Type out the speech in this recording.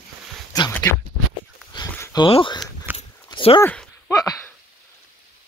Oh my God. Hello? Sir? What?